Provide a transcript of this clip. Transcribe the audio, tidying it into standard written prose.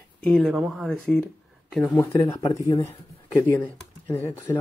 Y le vamos a decir que nos muestre las particiones que tiene. Entonces le